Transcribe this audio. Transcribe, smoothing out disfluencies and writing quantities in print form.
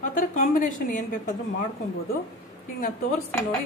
ಆ ಥರ ಕಾಂಬಿನೇಷನ್ ಏನು ಬೇಕಾದರೂ ಮಾಡ್ಕೊಬೋದು. ಈಗ ನಾನು ತೋರಿಸ್ತೀನಿ ನೋಡಿ.